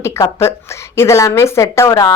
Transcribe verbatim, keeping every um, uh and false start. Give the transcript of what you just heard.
Cup இதெல்லாமே செட்டாக ஒரு.